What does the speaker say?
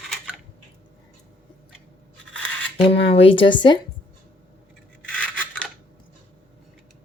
એમાં વહી જશે.